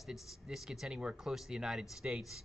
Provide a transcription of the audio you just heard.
This gets anywhere close to the United States.